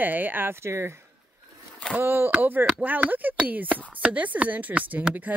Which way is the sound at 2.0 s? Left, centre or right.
Right.